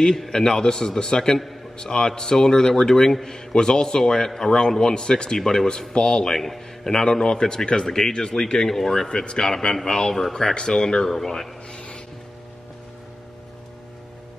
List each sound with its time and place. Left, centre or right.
0.0 s a man's voice: centre
6.9 s a man's voice: left
7.9 s a man's voice: centre
9.1 s speech: left
9.4 s a man's voice: left
10.1 s a man's voice: centre
10.4 s a man's voice: left
11.1 s a man's voice: centre
11.7 s rub: left